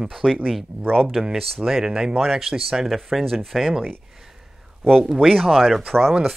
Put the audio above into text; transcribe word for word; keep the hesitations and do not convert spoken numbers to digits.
Completely robbed and misled, and they might actually say to their friends and family, well, we hired a pro and the